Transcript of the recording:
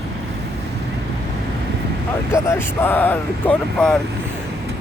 Arkadaşlar, Koru Park.